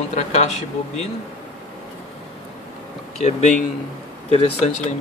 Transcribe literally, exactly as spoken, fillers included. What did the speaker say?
Contra caixa e bobina, que é bem interessante lembrar.